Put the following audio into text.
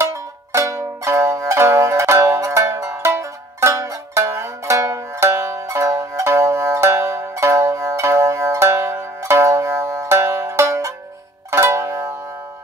(no speech)